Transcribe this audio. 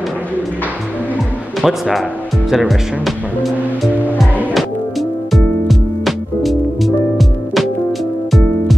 What's that? Is that a restroom?